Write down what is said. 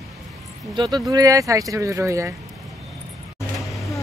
যত দূরে যায় সাইজটা ছোটো ছোটো হয়ে যায়।